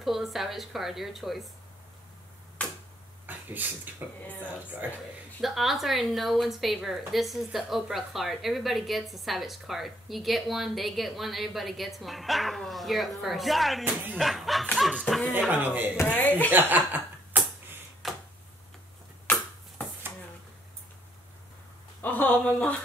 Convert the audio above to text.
Pull a savage card, your choice. She's going to pull a savage card. The odds are in no one's favor. This is the Oprah card. Everybody gets a savage card. You get one, they get one, everybody gets one. Oh, You're up first. Got him! Damn, you should've just put the egg on your head. Right? Yeah. Oh, my mom.